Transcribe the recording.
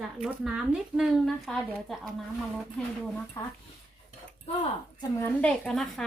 จะลดน้ำนิดนึงนะคะ เดี๋ยวจะเอาน้ำมาลดให้ดูนะคะ ก็จะเหมือนเด็กอะนะคะ